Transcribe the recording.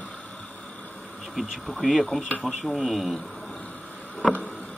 Acho que tipo cria como se fosse um.